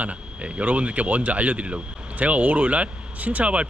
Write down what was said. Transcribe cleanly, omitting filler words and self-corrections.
예, 여러분들께 먼저 알려드리려고. 제가 5월 5일날 신차 발표.